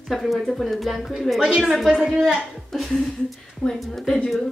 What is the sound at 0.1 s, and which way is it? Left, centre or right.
A woman's voice, centre.